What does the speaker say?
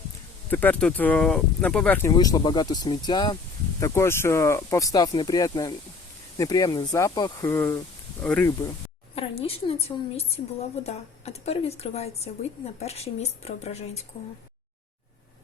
Тепер тут на поверхню вийшло багато сміття, також повстав неприємний запах риби. Раніше на цьому місці була вода, а тепер відкривається вид на перший міст Преображенського.